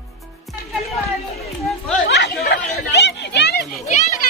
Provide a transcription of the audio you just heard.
ये।